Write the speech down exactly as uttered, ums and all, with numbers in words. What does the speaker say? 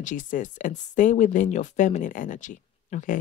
Sis, and stay within your feminine energy. Okay.